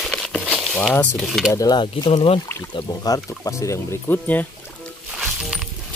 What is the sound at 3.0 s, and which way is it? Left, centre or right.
Speech, left.